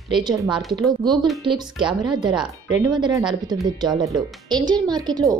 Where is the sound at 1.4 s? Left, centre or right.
Centre.